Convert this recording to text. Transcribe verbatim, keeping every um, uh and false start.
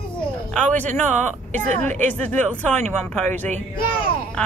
Oh, is it not? Is it, is the little tiny one Posy? Yeah.